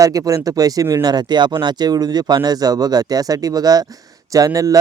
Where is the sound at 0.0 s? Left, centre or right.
Right.